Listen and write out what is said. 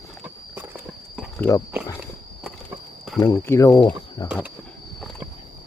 เกือบ1 กิโลนะครับ